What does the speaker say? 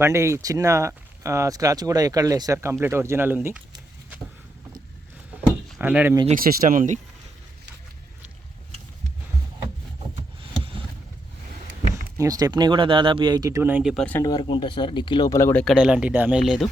బండి చిన్న స్క్రాచ్ కూడా ఎక్కడ లేదు sir, complete original ఉంది. Android music system ఉంది. ఈ స్టెప్ని కూడా దాదాపు 80 to 90% వరకు ఉంటుంది సార్. డిక్కీ లోపల కూడా ఎక్కడ ఎలాంటి డ్యామేజ్ లేదు.